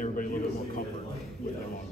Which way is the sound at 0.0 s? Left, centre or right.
Left.